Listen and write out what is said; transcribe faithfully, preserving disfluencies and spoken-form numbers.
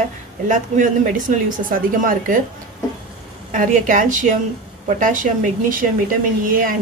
எல்லாத்துக்குமே வந்து medicinal uses அதிகமாக இருக்குது. நிறைய calcium, potassium, magnesium, vitamin A and.